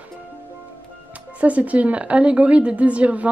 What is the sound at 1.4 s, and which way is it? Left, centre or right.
A woman's voice, right.